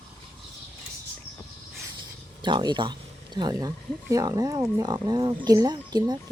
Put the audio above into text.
จะออกอีกเหรอ จะออกอีกเหรอ ไม่ออกแล้ว ไม่ออกแล้ว กินแล้ว กินแล้ว